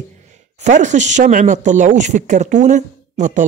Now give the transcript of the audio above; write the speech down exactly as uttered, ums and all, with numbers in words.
فرخ الشمع ما تطلعوش في الكرتونة، ما تطلعوش.